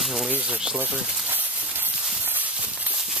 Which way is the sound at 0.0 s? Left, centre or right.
Centre.